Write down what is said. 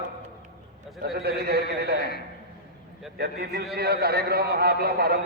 असे त्यांनी जाहीर केलेले आहे. या 3 दिवसीय कार्यक्रम हा आपला पारंपरिक.